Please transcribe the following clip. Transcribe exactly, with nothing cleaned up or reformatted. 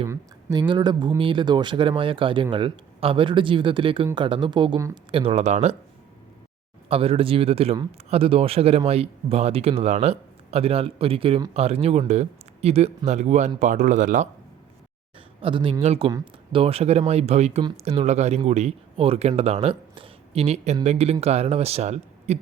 നിങ്ങളുടെ ഭൂമിയിലെ ദോഷകരമായ കാര്യങ്ങൾ അവരുടെ ജീവിതത്തിലേക്കും കടന്നു പോകും എന്നുള്ളതാണ്. അവരുടെ ജീവിതത്തിലും അത് ദോഷകരമായി ബാധിക്കുന്നതാണ്. അതിനാൽ ഒരിക്കലും അറിഞ്ഞുകൊണ്ട് ഇത് നൽകുവാൻ പാടുള്ളതല്ല. അത് നിങ്ങൾക്കും ദോഷകരമായി ഭവിക്കും എന്നുള്ള കാര്യം കൂടി ഓർക്കേണ്ടതാണ്. ഇനി എന്തെങ്കിലും കാരണവശാൽ.